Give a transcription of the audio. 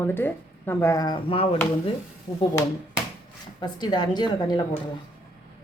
வந்துட்டு நம்ம மாவடு வந்து உப்பு போடணும். ஃபஸ்ட்டு இதை அரிஞ்சு அந்த தண்ணியில் போட்டுடலாம்.